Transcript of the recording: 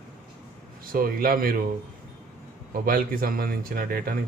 So ఇలా మీరు మొబైల్కి సంబంధించిన డేటాని.